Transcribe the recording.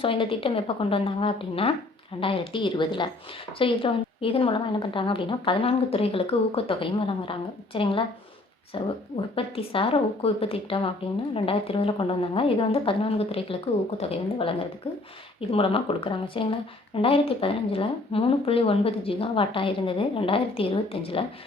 So இந்த திட்டம் எப்போ கொண்டு வந்தாங்க அப்படின்னா 2020இல். ஸோ இதில் வந்து இதன் மூலமாக என்ன பண்ணுறாங்க அப்படின்னா 14 துறைகளுக்கு ஊக்கத்தொகையும் வழங்குறாங்க. சரிங்களா? ஸோ உற்பத்தி சார் ஊக்குவிப்பு திட்டம் அப்படின்னு 2020இல் கொண்டு வந்தாங்க. இது வந்து 14 துறைகளுக்கு ஊக்கத்தொகை வந்து வழங்குறதுக்கு இது மூலமாக கொடுக்குறாங்க. சரிங்களா? 2015இல் 3.9 ஜிகாவாட்டாக இருந்தது. 2025இல்.